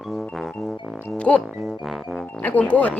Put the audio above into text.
Good. ไอ้กู good.